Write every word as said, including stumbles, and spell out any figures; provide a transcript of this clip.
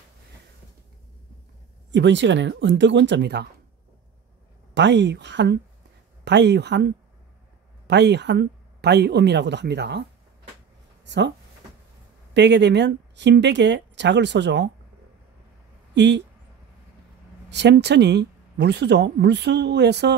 이번 시간에는 언덕원자입니다. 바위환, 바위환, 바위환, 바위엄이라고도 합니다. 그래서 빼게 되면 흰 베개 작을 쏘죠. 이 샘천이 물수죠. 물수에서.